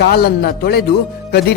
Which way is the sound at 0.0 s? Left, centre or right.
Left.